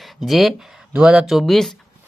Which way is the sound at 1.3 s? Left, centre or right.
Centre.